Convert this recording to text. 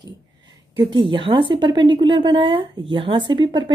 क्योंकि यहां से परपेंडिकुलर बनाया, यहां से भी।